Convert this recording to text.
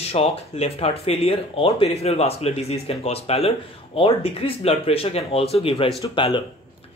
Shock, left heart failure or peripheral vascular disease can cause pallor, or decreased blood pressure can also give rise to pallor.